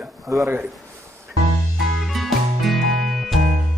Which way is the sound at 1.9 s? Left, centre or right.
Centre.